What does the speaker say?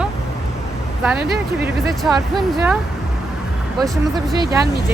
Zannediyor ki biri bize çarpınca başımıza bir şey gelmeyecek.